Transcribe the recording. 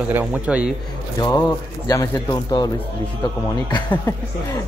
Los queremos mucho y yo ya me siento un todo Luisito Comunica.